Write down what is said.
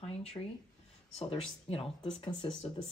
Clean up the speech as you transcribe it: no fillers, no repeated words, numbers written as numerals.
Pine tree. So there's, you know, this consists of the